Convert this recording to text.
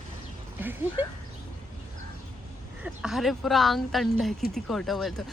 अरे, पुरा अंग थंड आहे, किती खोटं बोलतो.